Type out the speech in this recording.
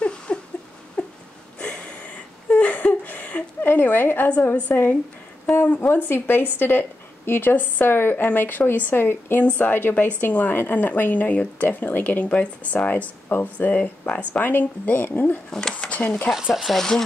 Anyway, as I was saying, once you've basted it, you just sew and make sure you sew inside your basting line, and that way you know you're definitely getting both sides of the bias binding. Then I'll just turn the cats upside down.